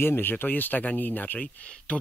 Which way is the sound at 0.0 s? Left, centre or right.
Left.